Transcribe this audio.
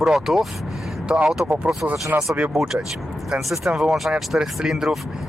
Obrotów to auto po prostu zaczyna sobie buczeć. Ten system wyłączania czterech cylindrów.